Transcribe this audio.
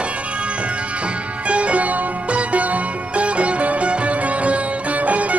(no speech)